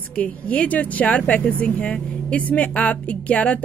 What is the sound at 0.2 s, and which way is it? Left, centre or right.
Speech, left.